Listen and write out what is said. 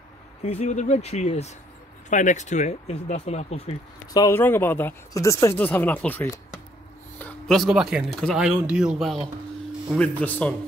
Can you see where the red tree is? Right next to it, that's an apple tree. So I was wrong about that. So this place does have an apple tree. But let's go back in because I don't deal well with the sun.